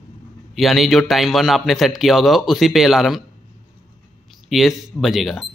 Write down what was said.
यानी जो टाइम 1 आपने सेट किया होगा उसी पे अलार्म ये बजेगा।